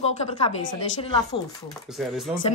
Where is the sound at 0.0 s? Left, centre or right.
Centre.